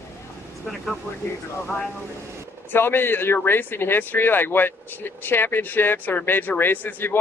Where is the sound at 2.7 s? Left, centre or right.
Left.